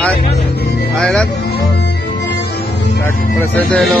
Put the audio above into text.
Adelante. Está presente.